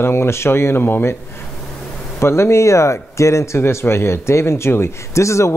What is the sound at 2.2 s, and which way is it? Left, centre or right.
Speech, left.